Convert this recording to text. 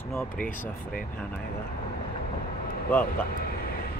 No bracer for anything either. Well, that.